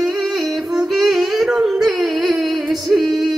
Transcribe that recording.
ふげろんでし。